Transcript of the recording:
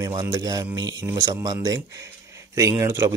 මේ මන්දගාමී ඉනිම සම්බන්ධයෙන්. ඉතින් ඉන් අනතුරුව අපි.